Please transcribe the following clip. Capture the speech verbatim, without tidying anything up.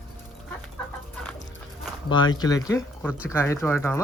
ബാക്കിലേക്ക് കുറച്ച് കയറ്റമായിട്ടാണ്.